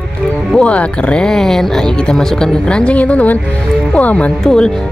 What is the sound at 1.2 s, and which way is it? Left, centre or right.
A woman's voice, centre.